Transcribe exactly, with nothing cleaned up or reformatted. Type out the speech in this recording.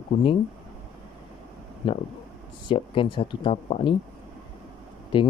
Kuning. Nak siapkan satu tapak ni. Tengok.